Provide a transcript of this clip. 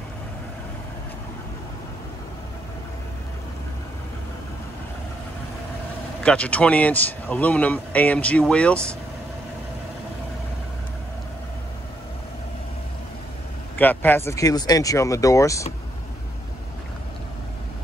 Got your 20-inch aluminum AMG wheels. Got passive keyless entry on the doors.